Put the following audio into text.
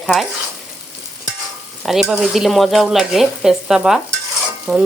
খায়। আর এভাবে দিলে মজাও লাগে পেস্তা বা।